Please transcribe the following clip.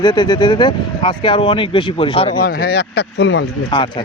যেতে যেতে যেতে আজকে আরো অনেক বেশি পরিসরে নিচ্ছে। আর হ্যাঁ, একটা ফুল মাল নিচ্ছে। আচ্ছা।